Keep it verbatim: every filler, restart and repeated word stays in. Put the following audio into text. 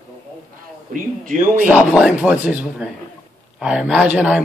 What are you doing? Stop playing footsies with me. I imagine I'm.